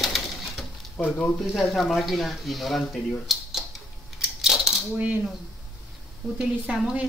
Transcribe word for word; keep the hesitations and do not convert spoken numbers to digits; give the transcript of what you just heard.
¿Por qué utiliza esa máquina y no la anterior? Bueno, utilizamos